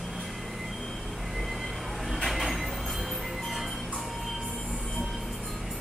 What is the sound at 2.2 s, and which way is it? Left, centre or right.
Train, centre.